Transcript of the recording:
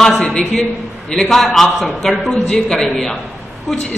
से देखिए ये लिखा है ऑप्शन, कंट्रोल जे करेंगे आप, कुछ।